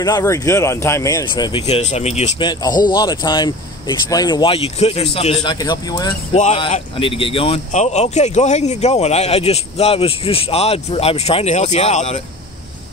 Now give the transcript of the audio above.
You're not very good on time management because, I mean, you spent a whole lot of time explaining why you couldn't. Is there something that I can help you with? Well, I need to get going. Oh, okay. Go ahead and get going. I just thought it was just odd. I was trying to help you out. About it?